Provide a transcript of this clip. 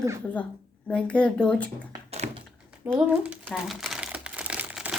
Gidiyoruz. Benimki de doğu çıktı. Dolu mu? He.